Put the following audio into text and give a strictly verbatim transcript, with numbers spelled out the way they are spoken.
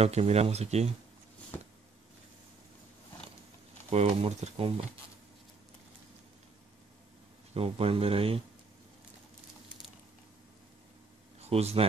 Lo que miramos aquí, juego Mortal Kombat, como pueden ver ahí, Who's Next.